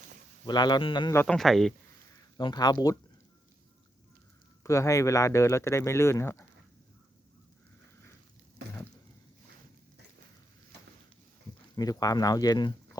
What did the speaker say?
เวลาเรานั้นเราต้องใส่ รองเท้าบูท เพื่อให้เวลาเดินเราจะได้ไม่ลื่นครับ มีแต่ความหนาวเย็น